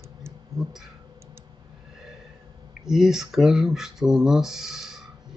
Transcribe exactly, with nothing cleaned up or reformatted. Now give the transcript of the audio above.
Вот. И скажем, что у нас.